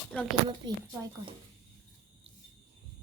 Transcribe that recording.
เราเก็บมาปิดไฟก่อน